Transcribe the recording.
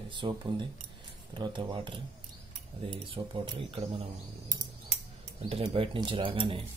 Soap ఉంది, తర్వాత water, అది సోప్ వాటర్. ఇక్కడ మనం వెంటనే బయట నుంచి రాగానే.